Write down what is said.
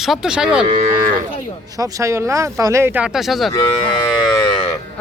সব তো সাইওয়াল, সব সাইওয়াল না? তাহলে এটা 28,000।